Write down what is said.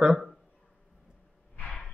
Okay.